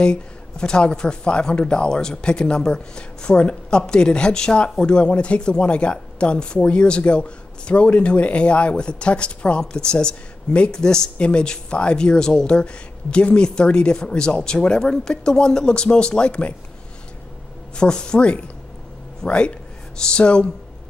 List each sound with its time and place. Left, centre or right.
0.0 s speech: centre
17.7 s speech: centre